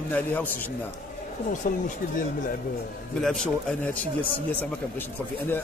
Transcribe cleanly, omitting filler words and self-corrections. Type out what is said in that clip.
عليها وسجلناها. فين وصل المشكل ديال الملعب؟ الملعب شو، أنا هادشي ديال السياسة ما كنبغيش ندخل فيه. أنا.